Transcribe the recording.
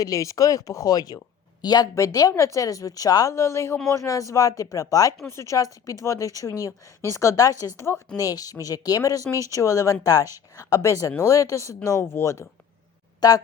Для військових походів. Як би дивно це не звучало, але його можна назвати прабатьком сучасних підводних човнів. Він складався з двох днищ, між якими розміщували вантаж, аби занурити судно у воду. Так.